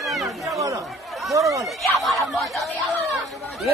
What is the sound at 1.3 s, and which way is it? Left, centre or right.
Speech, right.